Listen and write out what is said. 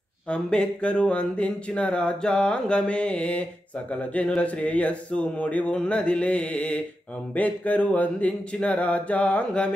అంబేద్కరు అందించిన రాజ్యాంగమే సకల జనుల శ్రేయస్సు ముడి ఉన్నదిలే. అంబేద్కరు అందించిన రాజ్యాంగమే.